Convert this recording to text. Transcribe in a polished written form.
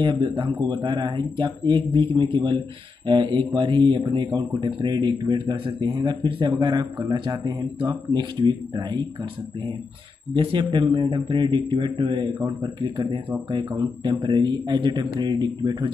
हमको बता रहा है कि आप एक वीक में केवल एक बार ही अपने अकाउंट को टेम्परेरी डीएक्टिवेट कर सकते हैं। अगर फिर से अगर आप करना चाहते हैं तो आप next week try कर सकते हैं। जैसे आप temporary deactivate account पर क्लिक करते हैं तो आपका account temporary as a temporary deactivate हो।